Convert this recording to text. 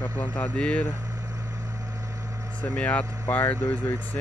A plantadeira, Semeato Par 2800.